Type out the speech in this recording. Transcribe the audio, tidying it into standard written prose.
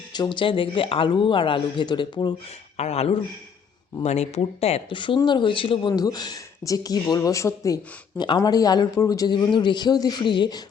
চোখ যায় দেখবে আলু আর আলু ভেতরে পুরো। আর আলুর মানে পুরটা এত সুন্দর হয়েছিল বন্ধু যে কি বলবো সত্যি। আমার এই আলুর পুর যদি বন্ধু রেখেও দিই ফ্রিজে।